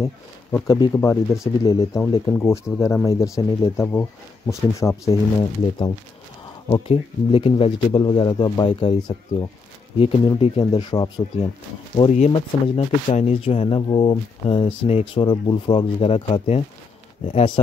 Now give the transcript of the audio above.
और कभी कभार इधर से भी ले लेता हूँ, लेकिन गोश्त वगैरह मैं इधर से नहीं लेता, वो मुस्लिम शॉप से ही मैं लेता हूँ। ओके, लेकिन वेजिटेबल वगैरह तो आप बाय कर ही सकते हो। ये कम्युनिटी के अंदर शॉप्स होती हैं। और ये मत समझना कि चाइनीज़ जो है ना वो स्नैक्स और बुल फ्रॉग्स वगैरह खाते हैं, ऐसा।